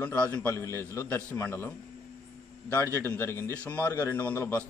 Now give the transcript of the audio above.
రాజంపల్లి విలేజ్లో దర్శి మండలం దాడి చేయడం జరిగింది. సుమారుగా 200 బస్తాలు.